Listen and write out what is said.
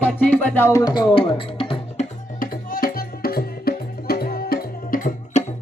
પછી બજાવું ચોર.